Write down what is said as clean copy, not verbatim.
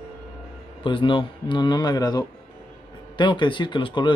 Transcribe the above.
Pues no me agradó. Tengo que decir que los colores